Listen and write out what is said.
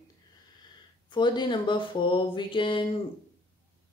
For the number 4, we can